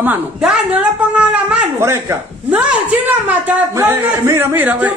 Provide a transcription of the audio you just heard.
Mano. Ya, no le pongas la mano. Fresca. No, si la mata. Mira, mira, ve.